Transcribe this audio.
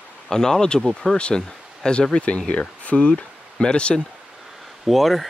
A knowledgeable person has everything here. Food, medicine, water.